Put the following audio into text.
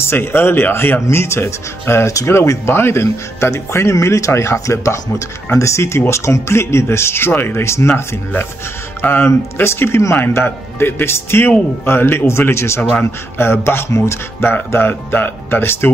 Say earlier, he admitted, together with Biden, that the Ukrainian military have left Bakhmut and the city was completely destroyed. There is nothing left. Let's keep in mind that there's still little villages around Bakhmut that are still